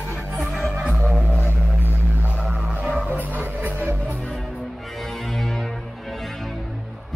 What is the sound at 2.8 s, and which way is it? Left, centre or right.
Music, centre.